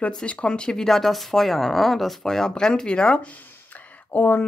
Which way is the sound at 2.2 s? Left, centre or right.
Centre.